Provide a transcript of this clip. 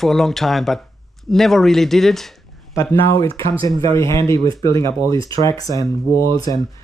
For a long time, but never really did it. But now it comes in very handy with building up all these tracks and walls and